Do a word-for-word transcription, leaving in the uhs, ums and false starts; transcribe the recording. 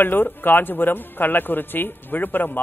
Tiruvallur, Kanchipuram, Kallakurichi, Villupuram.